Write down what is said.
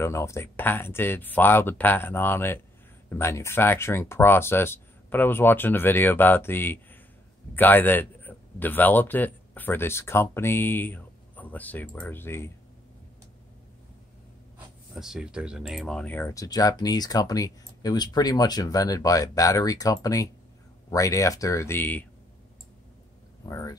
Don't know if they patented, filed a patent on it, the manufacturing process, but I was watching a video about the guy that developed it for this company. Let's see, let's see if there's a name on here. It's a Japanese company. It was pretty much invented by a battery company right after the, where is